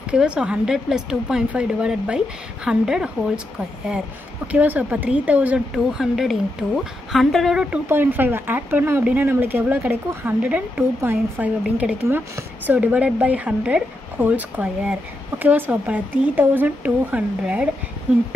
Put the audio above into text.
ஓகேவா? So 100 plus 2.5 divided by 100 whole square. ஓகேவா? So அப்போ 3200 இன்டூ 100ஓட 2.5 ஆட் பண்ணோம் அப்படின்னா நம்மளுக்கு எவ்வளோ கிடைக்கும்? 102.5 அப்படின்னு கிடைக்குமா? So divided by 100 whole square. ஓகேவா? ஸோ அப்போ 3200 இன்டூ